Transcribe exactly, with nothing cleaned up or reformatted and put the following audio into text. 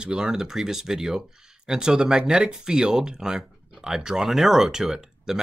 We learned in the previous video. And so the magnetic field, and I, I've drawn an arrow to it, the